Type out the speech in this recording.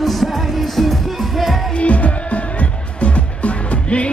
Zij is het gegeven.